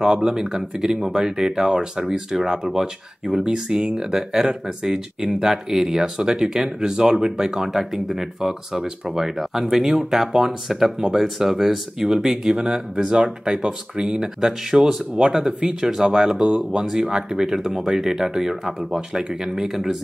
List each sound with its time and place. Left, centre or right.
0.0 s speech: centre
9.2 s speech: centre
15.2 s speech: right
15.8 s speech: centre